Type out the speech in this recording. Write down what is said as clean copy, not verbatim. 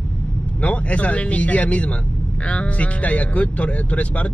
¿No? Esa idea misma. Si quita Yakult, tres partes.